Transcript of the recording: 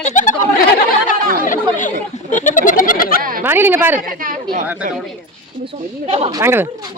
மணிலிங்க பாரு. வாங்க.